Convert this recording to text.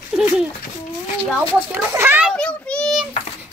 Yawa si Hi, Philippines!